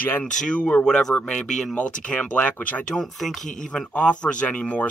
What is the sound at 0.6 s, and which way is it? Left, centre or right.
Speech, left.